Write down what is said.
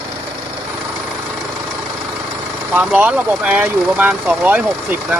ความร้อนระบบแอร์อยู่ประมาณ 260 นะ